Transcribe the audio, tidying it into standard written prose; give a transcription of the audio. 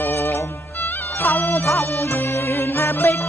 偷偷怨逼。